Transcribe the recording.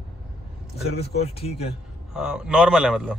Service cost ठीक है। हाँ नॉर्मल है मतलब।